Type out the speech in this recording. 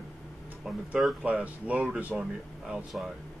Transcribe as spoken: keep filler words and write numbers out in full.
On the third class, load is on the outside.